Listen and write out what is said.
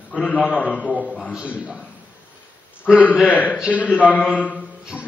그런 나라들도 많습니다. 그런데 새누리당은